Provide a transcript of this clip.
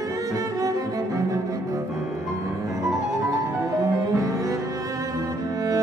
(no speech)